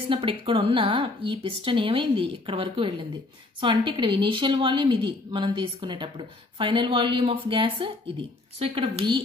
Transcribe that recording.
చేసినప్పుడు ఇక్కడ ఉన్న ఈ పిస్టన్ ఏమైంది, ఇక్కడ వరకు వెళ్ళింది. సో అంటే ఇక్కడ ఇనీషియల్ వాల్యూమ్ ఇది మనం తీసుకునేటప్పుడు, final volume of gas ఇది. సో ఇక్కడ వి.